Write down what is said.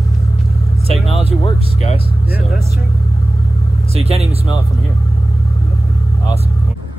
Technology works, guys. Yeah, that's true. So you can't even smell it from here. Awesome.